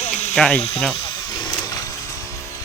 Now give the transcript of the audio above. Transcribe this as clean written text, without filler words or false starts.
ไก่พี่น้อง